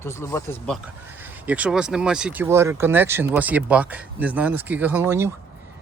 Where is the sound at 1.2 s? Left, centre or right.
Centre.